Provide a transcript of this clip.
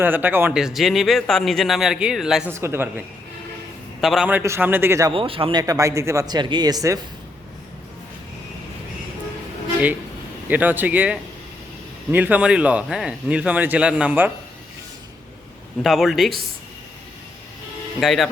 হাজার টাকা on test, যে নিবে তার নিজের নামে আর কি লাইসেন্স করতে পারবে। তারপর আমরা একটু সামনের দিকে যাব। সামনে একটা বাইক দেখতে পাচ্ছি আর কি, SF। এটা হচ্ছে গিয়ে নীলফামারী হ্যাঁ, নীলফামারী জেলার number, double disc গাড়িটা।